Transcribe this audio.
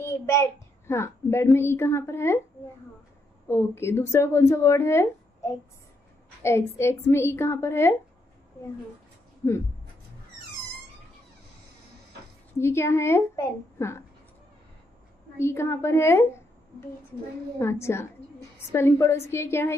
Bed. हाँ, bed में ई कहाँ पर है? यहाँ। ओके, दूसरा कौन सा वर्ड है? X. X. X में ई कहाँ पर है? यहाँ। ये क्या है? पेन। हाँ, ई कहाँ पर है? बीच में। अच्छा, स्पेलिंग पढ़ो इसकी, क्या है?